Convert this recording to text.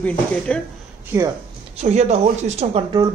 Be indicated here. So here the whole system controlled.